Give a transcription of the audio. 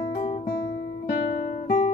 (no speech)